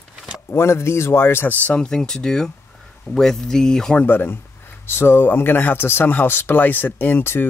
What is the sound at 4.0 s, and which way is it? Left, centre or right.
Speech, left.